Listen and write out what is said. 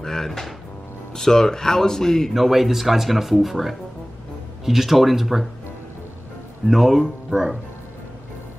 Man. So how is he? No way this guy's gonna fall for it. He just told him to pray. No, bro.